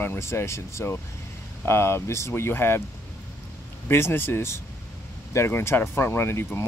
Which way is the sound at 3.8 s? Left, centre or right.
Left.